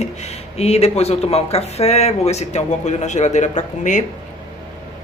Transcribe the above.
E depois vou tomar um café, vou ver se tem alguma coisa na geladeira pra comer.